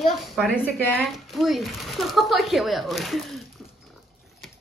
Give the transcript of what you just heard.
Parece que Uy, que voy a. Uy.